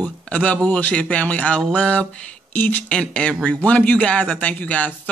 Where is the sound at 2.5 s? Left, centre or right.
Left.